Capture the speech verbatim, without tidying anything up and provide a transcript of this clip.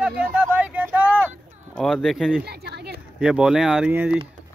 और देखें जी, ये बॉलें आ रही हैं जी।